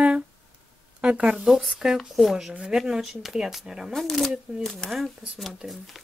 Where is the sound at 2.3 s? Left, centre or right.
Centre.